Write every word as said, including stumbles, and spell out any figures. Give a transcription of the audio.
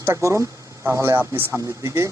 চেষ্টা করুন, তাহলে আপনি সামনের দিকে।